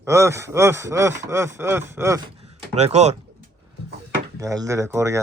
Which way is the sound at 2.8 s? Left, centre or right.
Centre.